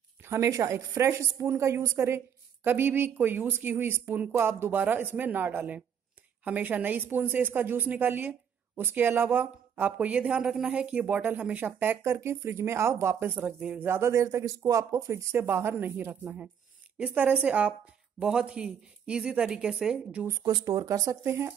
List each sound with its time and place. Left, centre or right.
0.2 s a sound: right
0.5 s a woman's voice: right
2.6 s a woman's voice: right
12.0 s speech: right
13.1 s speech: right
13.5 s speech: centre
13.7 s speech: right
14.1 s a woman's voice: right
15.4 s a woman's voice: right; by 20.2 s centre
20.6 s speech: right
21.2 s speech: right